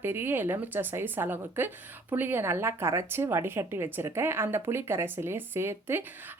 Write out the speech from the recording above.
பெரிய எலுமிச்சை சைஸ் அளவுக்கு புளியை நல்லா கரைச்சி வடிகட்டி வச்சுருக்கேன். அந்த புளி கரைசலையும் சேர்த்து